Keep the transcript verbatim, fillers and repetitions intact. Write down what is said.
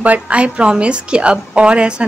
But I promise कि अब और ऐसा।